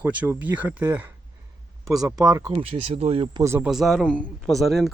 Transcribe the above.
Хоче об'їхати поза парком чи сюдою поза базаром, поза ринком.